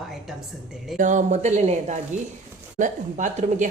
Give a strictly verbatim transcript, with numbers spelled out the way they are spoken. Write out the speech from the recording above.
Items ಅಂತೇಳಿ. ಆ, ಮೊದಲನೆಯದಾಗಿ ಬಾತ್ರೂಮ್ಗೆ.